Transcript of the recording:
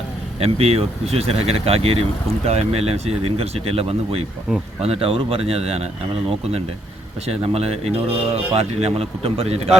MP Vishweshwar Hegde Kageri, Kumta MLA C Dinakar Shetty എല്ലാം വന്നു പോയി. ഇപ്പോൾ വന്നിട്ട് അവർ പറഞ്ഞതാണ് നമ്മൾ നോക്കുന്നുണ്ട്, പക്ഷേ നമ്മൾ ഇന്നൊരു പാർട്ടി നമ്മളെ കുറ്റം പറഞ്ഞിട്ട്.